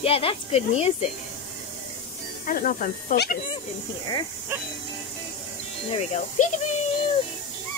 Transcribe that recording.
Yeah, that's good music. I don't know if I'm focused in here. There we go. Peekaboo!